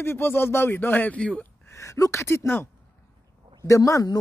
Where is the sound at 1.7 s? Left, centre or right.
Left.